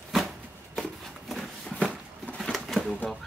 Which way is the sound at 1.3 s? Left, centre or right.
Centre.